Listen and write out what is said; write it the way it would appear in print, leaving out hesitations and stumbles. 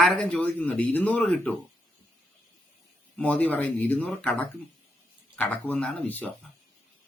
അവതാരകൻ ചോദിക്കുന്നുണ്ട്, 200 കിട്ടുമോ? മോദി പറയുന്നു 200 കടക്കുമെന്നാണ് വിശ്വാസം.